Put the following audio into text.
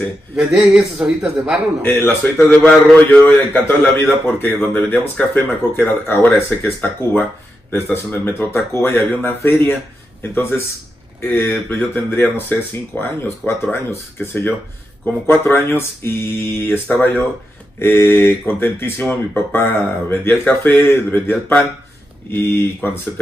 ¿Vendían esas ollitas de barro, no? Las ollitas de barro, yo encantado de la vida porque donde vendíamos café, me acuerdo que era, ahora sé que es Tacuba, la estación del metro Tacuba, y había una feria. Entonces, pues yo tendría, no sé, 5 años, 4 años, qué sé yo, como 4 años, y estaba yo contentísimo. Mi papá vendía el café, vendía el pan, y cuando se